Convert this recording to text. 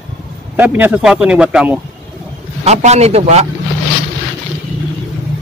Saya punya sesuatu nih buat kamu. Apaan itu, Pak?